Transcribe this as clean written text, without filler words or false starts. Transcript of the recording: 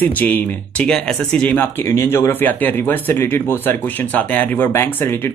JEE में, ठीक है। एसएससी जेई में आपकी इंडियन ज्योग्राफी आती है, रिवर्स से रिलेटेड बहुत सारे क्वेश्चंस आते हैं, रिवर बैंक से रिलेटेड।